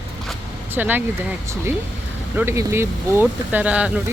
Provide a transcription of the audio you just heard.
ಚೆನ್ನಾಗಿದೆ ಆ್ಯಕ್ಚುಲಿ. ನೋಡಿ, ಇಲ್ಲಿ ಬೋಟ್ ಥರ ನೋಡಿ.